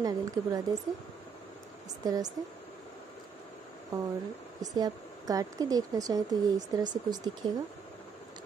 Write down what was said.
नारियल के बुरादे से इस तरह से। और इसे आप काट के देखना चाहें तो ये इस तरह से कुछ दिखेगा।